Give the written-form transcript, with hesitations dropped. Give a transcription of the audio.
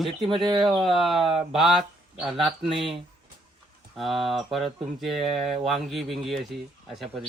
शेतीमध्ये भात, नाचणी, परत तुमचे वांगी बिंगी अशी अशा पद्धती.